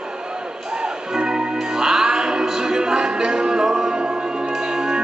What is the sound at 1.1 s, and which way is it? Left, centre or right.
Music, centre.